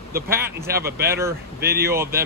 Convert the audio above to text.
The Pattons have a better video of them